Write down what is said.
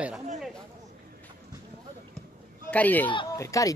Caridei per Caridei.